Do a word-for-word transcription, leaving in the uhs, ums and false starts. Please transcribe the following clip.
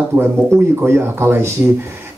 Atu e mo ui ko ia kalaisi.